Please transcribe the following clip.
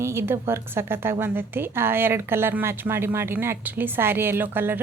ಇದು ವರ್ಕ್ ಸಖತ್ತಾಗಿ ಬಂದೈತಿ. ಎರಡು ಕಲರ್ ಮ್ಯಾಚ್ ಮಾಡಿ ಮಾಡಿನಿ. Actually sari yellow colour.